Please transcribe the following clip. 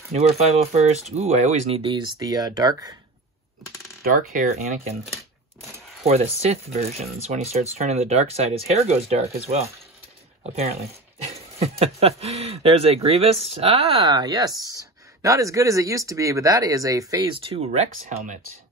Newer 501st. Ooh, I always need these. The dark hair Anakin for the Sith versions. When he starts turning the dark side, his hair goes dark as well, apparently. There's a Grievous. Ah, yes. Not as good as it used to be, but that is a Phase 2 Rex helmet.